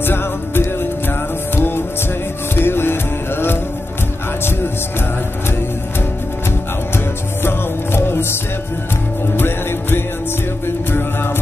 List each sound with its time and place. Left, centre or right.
0.0 s music: left
7.4 s music: left
9.4 s music: left